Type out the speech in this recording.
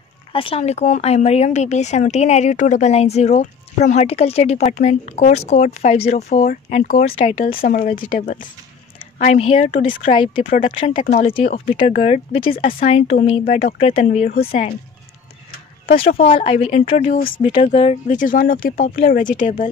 Assalamu alaikum, I am Mariam Bibi, 17 area 2990 from Horticulture Department, course code 504 and course title Summer Vegetables. I am here to describe the production technology of bitter gourd, which is assigned to me by Dr. Tanveer Hussain. First of all, I will introduce bitter gourd, which is one of the popular vegetable.